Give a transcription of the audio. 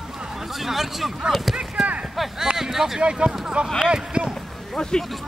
Marcin, Marcin! Cofnij, cofnij, ej, cofnij, ej, tył!